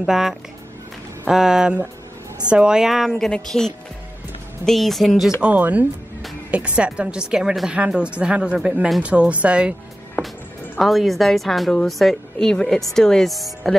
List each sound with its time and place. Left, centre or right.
0.0 s a woman's voice: centre
3.3 s a woman's voice: centre
5.4 s a woman's voice: centre
10.2 s music: left
10.8 s a woman's voice: centre